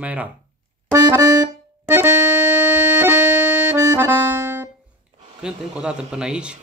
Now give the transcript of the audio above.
Mai rar. Cânt încă o dată până aici.